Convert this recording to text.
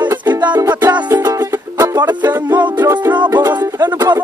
Quedaron atrás, aparecen outros novos. Eu non podo.